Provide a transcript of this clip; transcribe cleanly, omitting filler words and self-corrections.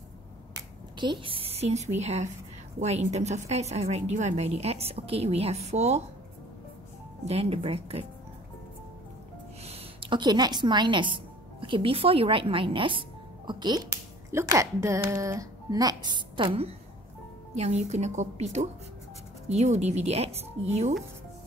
Okay, since we have y in terms of x, I write dy by dx. Okay, we have 4, then the bracket. Okay, next minus. Okay, before you write minus, okay, look at the next term yang you kena copy tu, u dv dx, u.